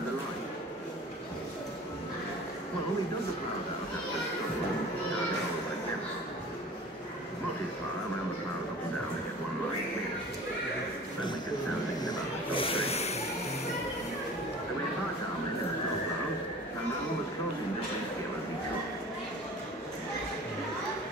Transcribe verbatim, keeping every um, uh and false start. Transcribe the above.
The line. Well, we dug the ploughs out after Scuttle and started all over again. Multi's plough ran the ploughs up and down to get one line clear. Then we could start thinking about the stock drain. So we parked our men in the snowplows and ran them as close in to free scale as we could.